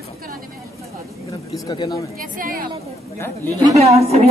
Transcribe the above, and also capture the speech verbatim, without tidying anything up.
इसका क्या नाम है? कैसे आए आप? कृपया सभी।